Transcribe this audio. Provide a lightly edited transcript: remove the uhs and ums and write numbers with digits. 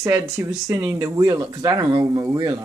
Said she was sending the wheel, because I don't roll my wheel.